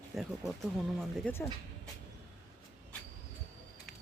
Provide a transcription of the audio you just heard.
দেখো কত হনুমান, দেখেছো?